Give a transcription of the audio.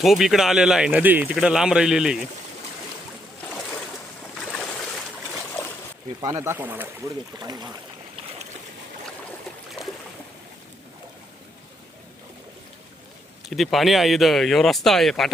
खूप इकडं आलेला आहे, नदी तिकडं लांब राहिलेली. हे पाण्यात दाखवा मला, गुडघे पाणी हा. किती पाणी आहे इथं. ह्यो रस्ता आहे. पाटा.